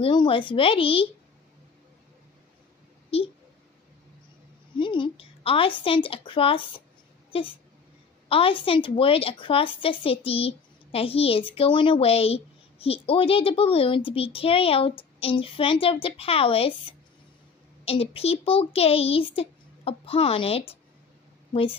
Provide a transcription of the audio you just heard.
Balloon was ready, I sent word across the city that he is going away. He ordered the balloon to be carried out in front of the palace, and the people gazed upon it with